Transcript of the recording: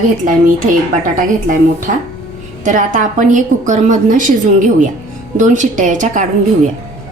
घेतलाय मी इथं एक बटाटा घेतलाय मोठा. तर आता आपण हे कुकरमधनं शिजवून घेऊया. 2 शिट्ट्या याच्या काढून घेऊया.